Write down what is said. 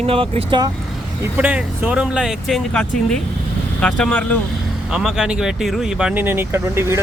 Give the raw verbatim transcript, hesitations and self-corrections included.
Innova Crysta ఇప్పుడే షోరూంలో ఎక్స్చేంజ్కి వచ్చింది. కస్టమర్లు అమ్మకానికి పెట్టిర్రు ఈ బండి. నేను ఇక్కడ ఉండి వీడియో.